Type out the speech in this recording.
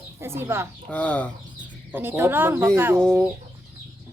จังซี่บ่ เออประกบ นี่ตัวรอง มันมี บ่เก้า อยู่